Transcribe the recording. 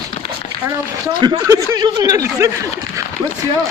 أنا بصور. شوف إزاي. بس يا.